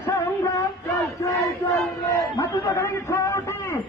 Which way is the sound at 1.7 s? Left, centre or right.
Left.